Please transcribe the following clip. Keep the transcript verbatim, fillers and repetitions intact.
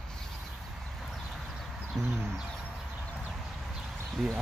Mm. The